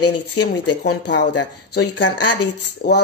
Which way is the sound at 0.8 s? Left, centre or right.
Left.